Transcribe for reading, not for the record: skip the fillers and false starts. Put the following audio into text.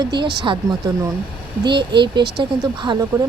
দিয়ে স্বাদ মতো নুন দিয়ে এই পেস্টটা কিন্তু ভালো করে।